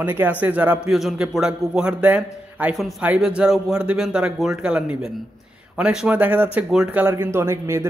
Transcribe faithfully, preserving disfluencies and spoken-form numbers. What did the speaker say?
অনেকে আছে যারা প্রিয়জনকে প্রোডাক্ট উপহার দেয়, আইফোন ফাইভের যারা উপহার দেবেন তারা গোল্ড কালার নেবেন। অনেক সময় দেখা যাচ্ছে গোল্ড কালার কিন্তু অনেক মেয়েদের।